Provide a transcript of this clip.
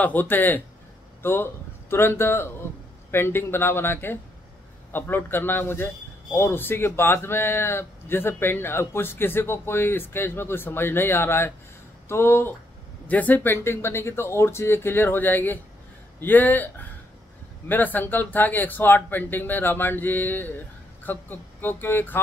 होते हैं तो तुरंत पेंटिंग बना बना के अपलोड करना है मुझे। और उसी के बाद में जैसे पेंट कुछ किसी को कोई स्केच में कोई समझ नहीं आ रहा है तो जैसे पेंटिंग बनेगी तो और चीज़ें क्लियर हो जाएगी। ये मेरा संकल्प था कि 108 पेंटिंग में रामायण जी को।